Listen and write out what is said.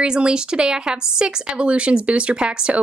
Unleashed. Today I have 6 Evolutions booster packs to